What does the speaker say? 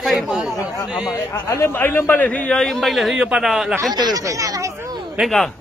Hazle un bailecillo, hay un bailecillo para la gente del Facebook. Venga.